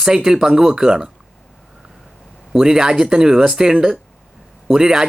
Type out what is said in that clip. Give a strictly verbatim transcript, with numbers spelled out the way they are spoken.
വെബ്സൈറ്റിൽ പങ്കുവെക്കുകയാണ്. ഒരു രാജ്യത്തിന് വ്യവസ്ഥയുണ്ട്, ഒരു രാജ്യ.